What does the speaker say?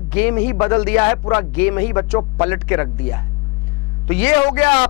Game ही बदल दिया है, पूरा गेम ही बच्चों पलट के रख दिया है। तो ये हो गया।